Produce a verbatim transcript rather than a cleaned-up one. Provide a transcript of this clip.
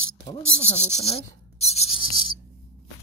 All of them have open eyes.